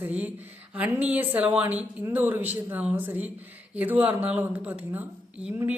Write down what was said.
சரி, அந்நிய செலவாணி இந்த ஒரு விஷயத்தினாலும் சரி, எதுவாக இருந்தாலும் வந்து பார்த்திங்கன்னா இமிடியட்.